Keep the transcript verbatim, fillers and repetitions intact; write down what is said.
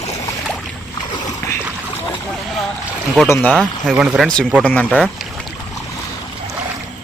ఇంకోటి ఉందా? ఇదిగోండి ఫ్రెండ్స్, ఇంకోటి ఉందంట.